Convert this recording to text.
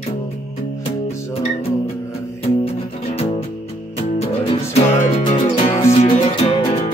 Is alright. But it's hard when you lost your hope.